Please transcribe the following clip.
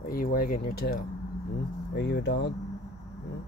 Why are you wagging your tail? Hmm? Are you a dog? Hmm?